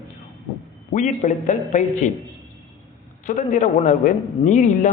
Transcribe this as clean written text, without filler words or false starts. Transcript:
உயிர் பிழைத்தல் பயிற்சி. சுதந்திர உணர்வு. நீர்.